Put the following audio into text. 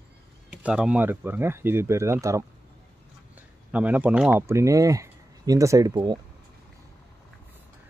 தரமாக இருக்கு பாருங்கள். இது பேர் தான் தரம். நம்ம என்ன பண்ணுவோம் அப்படின்னே இந்த சைடு போவோம்.